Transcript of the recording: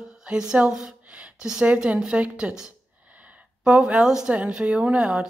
himself to save the infected. Both Alistair and Fiona are